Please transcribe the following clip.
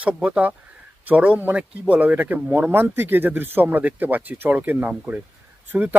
সভ্যতা চরম, মানে কি বলা এটাকে, মর্মান্তিক যে দৃশ্য আমরা দেখতে পাচ্ছি চড়কের নাম করে। শুধু।